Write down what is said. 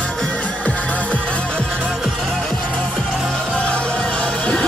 (no speech)